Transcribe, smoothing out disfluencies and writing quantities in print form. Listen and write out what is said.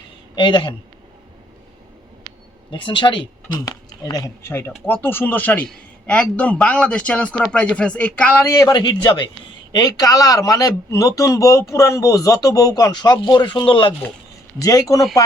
এই দেখেন, দেখছেন শাড়ি? এই দেখেন শাড়িটা কত সুন্দর শাড়ি, একদম বাংলাদেশ চ্যালেঞ্জ করা প্রাইজে ফ্রেন্ডস। এই কালারই এবার হিট যাবে। এই কালার মানে নতুন বউ, পুরান বউ, যত বউ কন সব বউরে সুন্দর লাগবো। যে কোনো।